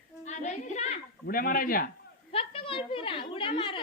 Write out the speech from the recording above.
उड्या मारायच्या. फक्त गोल फिरा, उड्या मारा.